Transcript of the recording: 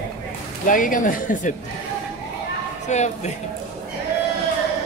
Lagi ka na set. Swerte.